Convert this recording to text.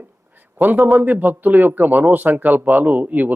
కొంతమంది భక్తుల యొక్క మనోసంకల్పాలు ఈ